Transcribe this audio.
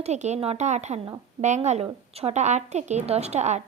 থেকে 9টা 58, ব্যাঙ্গালোর 6টা 8 থেকে 10টা 8।